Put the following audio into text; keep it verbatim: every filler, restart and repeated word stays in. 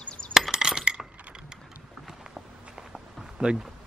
Like.